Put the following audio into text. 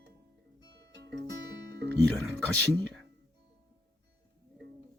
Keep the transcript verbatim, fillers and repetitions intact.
이르는 것이니라.